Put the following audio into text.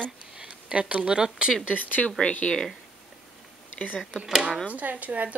That the little tube, this tube right here, is at the bottom. It's time to add the